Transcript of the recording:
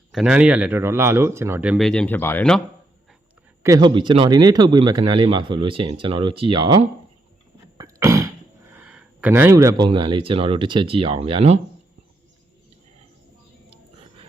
ဂဏန်းလေးကလည်းတော်တော်လှလို့ကျွန်တော်တင်ပေးခြင်းဖြစ်ပါတယ်နော်ကဲဟုတ်ပြီကျွန်တော်ဒီနေ့ထုတ်ပေးမယ့်ဂဏန်းလေးမှာဆိုလို့ရှိရင်ကျွန်တော်တို့ကြည့်အောင်ဂဏန်းယူတဲ့ပုံစံလေးကျွန်တော်တို့တစ်ချက်ကြည့်အောင်ဗျာနော်။